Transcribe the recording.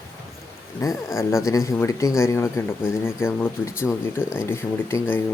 പിന്നെ എല്ലാത്തിനും ഹ്യൂമിഡിറ്റിയും കാര്യങ്ങളൊക്കെ ഉണ്ട്. അപ്പോൾ ഇതിനെയൊക്കെ നമ്മൾ പിടിച്ച് നോക്കിയിട്ട് അതിന്റെ ഹ്യൂമിഡിറ്റിയും കാര്യങ്ങളും.